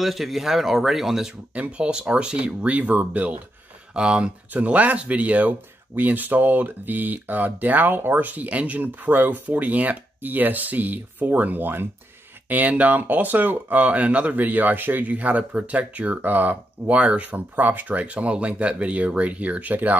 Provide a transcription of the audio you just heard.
List if you haven't already on this ImpulseRC Reverb build. So in the last video, we installed the Dow RC Engine Pro 40 amp ESC 4-in-1. And also in another video, I showed you how to protect your wires from prop strike. So I'm going to link that video right here. Check it out.